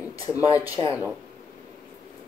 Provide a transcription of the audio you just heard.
To my channel.